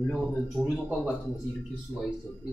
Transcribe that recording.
몰려오면 조류독감 같은 것을 일으킬 수가 있어.